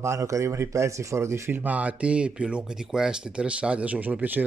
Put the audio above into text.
Mano che arrivano i pezzi farò dei filmati più lunghi di questi, interessanti. Adesso solo piacere.